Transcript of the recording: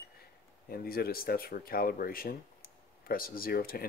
And these are the steps for calibration. Press 0 to